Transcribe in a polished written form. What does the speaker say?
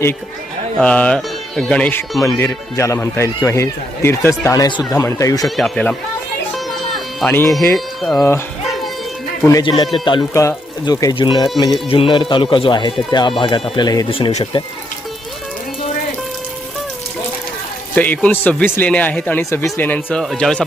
एक गणेश मंदिर ज्याला म्हणता येईल किंवा हे तीर्थस्थान आहे सुद्धा म्हणता येऊ शकते आपल्याला. आणि हे पुणे जिल्ह्यातले तालुका जो काही जुन्नर, म्हणजे जुन्नर तालुका जो आहे, तर त्या भागात आपल्याला हे दिसून येऊ शकते. तर एकूण 26 लेण्या आहेत आणि 26 लेण्यांचं ज्यावेळेस.